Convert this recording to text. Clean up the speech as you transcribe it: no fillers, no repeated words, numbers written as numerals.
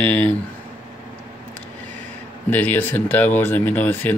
De 10 centavos de 1900.